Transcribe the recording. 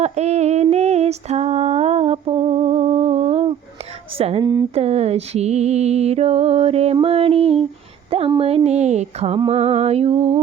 એને સ્થાપો. સંત શિરો રે મણી તમને ખમાયું.